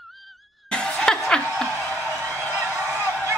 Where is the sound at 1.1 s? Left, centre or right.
Centre.